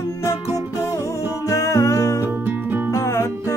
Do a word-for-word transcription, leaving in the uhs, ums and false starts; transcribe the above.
んなことがあった。